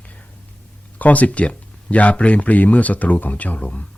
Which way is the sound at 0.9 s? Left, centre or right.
Left.